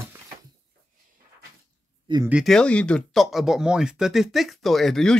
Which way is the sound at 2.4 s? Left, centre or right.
Centre.